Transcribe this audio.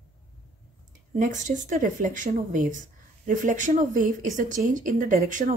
Next is the reflection of waves. Reflection of wave is the change in the direction of